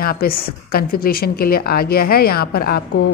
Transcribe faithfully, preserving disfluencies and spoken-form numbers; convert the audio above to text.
यहाँ पे कॉन्फ़िगरेशन के लिए आ गया है। यहाँ पर आपको।